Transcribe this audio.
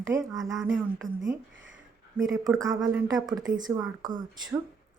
అలానే ఉంటుంది. మీరు ఎప్పుడు కావాలంటే అప్పుడు తీసి వాడుకోవచ్చు.